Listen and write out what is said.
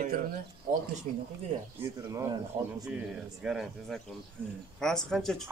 Metrini 60 mingdan qo'yib beryapmiz. Metrini 60 mingdan qo'yib beryapsiz. Garantiya, закон. Pasti qancha?